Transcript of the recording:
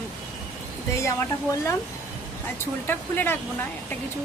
তো এই জামাটা পরলাম, আর চুলটা খুলে রাখবো না, একটা কিছু।